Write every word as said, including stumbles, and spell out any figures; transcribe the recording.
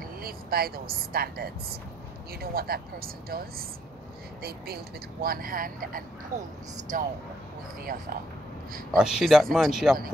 Live by those standards. You know what that person does? They build with one hand and pulls down with the other. A she that man, she a